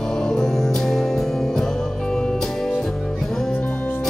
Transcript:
Fall in love with you.